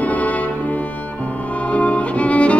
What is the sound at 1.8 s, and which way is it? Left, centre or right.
Violin, left.